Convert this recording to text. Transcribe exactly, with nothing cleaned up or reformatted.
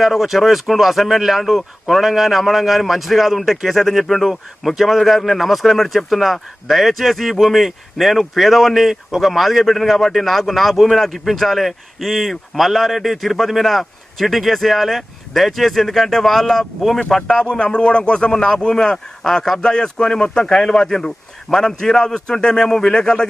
గారు ఒక చొరవ వేసుకుంటూ అసైన్మెంట్ ల్యాండ్ కొనడం కానీ అమ్మడం కానీ మంచిది కాదు, ఉంటే కేసు అయితే చెప్పిండు. ముఖ్యమంత్రి గారికి నేను నమస్కారం పెట్టి చెప్తున్నా, దయచేసి ఈ భూమి నేను పేదవాడిని, ఒక మాదిగ బిడ్డను కాబట్టి నాకు నా భూమి నాకు ఇప్పించాలి. ఈ మల్లారెడ్డి తిరుపతి మీద చీటింగ్ కేసు వేయాలి దయచేసి. ఎందుకంటే వాళ్ళ భూమి పట్టా భూమి అమ్ముడుకోవడం కోసం నా భూమి ఆ, కబ్జా చేసుకొని మొత్తం కాయలు వాతిండ్రు. మనం తీరా చూస్తుంటే మేము విలేకరుల.